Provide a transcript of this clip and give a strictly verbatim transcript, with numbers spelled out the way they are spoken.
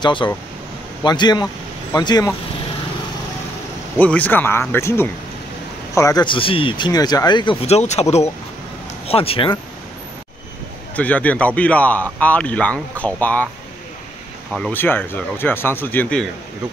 招手，玩剑吗？玩剑吗？我以为是干嘛，没听懂。后来再仔细听了一下，哎，跟福州差不多，换钱。这家店倒闭啦，阿里郎烤吧。啊，楼下也是，楼下三四间店也都。